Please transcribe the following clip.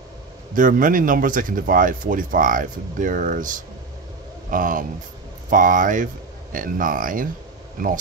There are many numbers that can divide 45. There's 5 and 9, and also